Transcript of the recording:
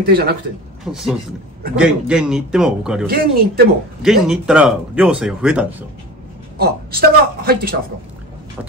提じゃなくて。そうですね。現に行っても僕は寮生。現に行っても。現に行ったら寮生が増えたんですよ。あ、下が入ってきたんですか。